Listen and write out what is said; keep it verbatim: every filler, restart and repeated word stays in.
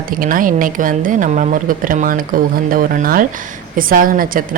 பார்த்திங்கன்னா இன்றைக்கி வந்து நம்ம முருகப்பெருமானுக்கு உகந்த ஒரு நாள், விசாக நட்சத்திரம்.